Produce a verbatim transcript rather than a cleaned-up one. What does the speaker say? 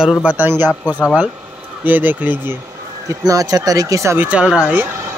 ज़रूर बताएंगे आपको सवाल। ये देख लीजिए कितना अच्छा तरीके से अभी चल रहा है ये।